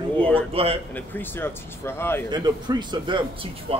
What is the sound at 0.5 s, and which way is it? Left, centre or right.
Speech, right.